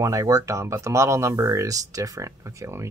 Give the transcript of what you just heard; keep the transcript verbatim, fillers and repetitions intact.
One I worked on, but the model number is different. Okay, let me